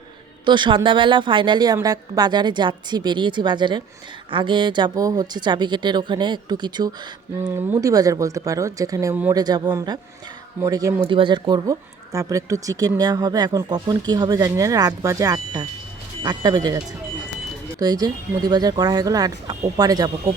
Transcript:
তো সন্ধ্যাবেলা ফাইনালি আমরা বাজারে যাচ্ছি, বেরিয়েছি বাজারে। আগে যাব হচ্ছে চাবিগেটের ওখানে একটু কিছু মুদি বাজার বলতে পারো, যেখানে মোড়ে যাব আমরা। মোড়ে গিয়ে মুদি বাজার করব, তারপরে একটু চিকেন নেওয়া হবে। এখন কখন কি হবে জানি না, রাত বাজে 8টা বেজে গেছে। তো এই যে মুদি বাজার করা হয়ে গেলো, আর ওপারে যাব।